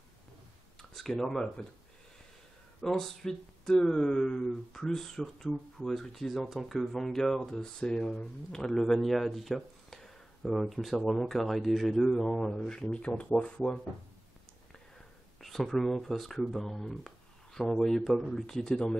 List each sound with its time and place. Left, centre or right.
0.8 s a sound: centre
1.2 s speech: centre
2.8 s speech: centre
12.8 s speech: left
15.4 s speech: centre